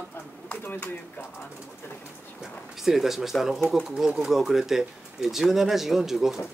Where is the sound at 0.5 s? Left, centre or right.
Left.